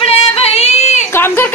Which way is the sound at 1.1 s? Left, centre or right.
Left.